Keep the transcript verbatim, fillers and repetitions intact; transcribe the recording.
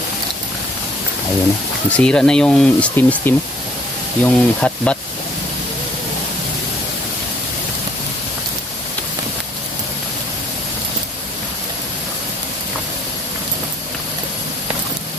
Ayun na. Sira na yung steam steam, yung hot bath.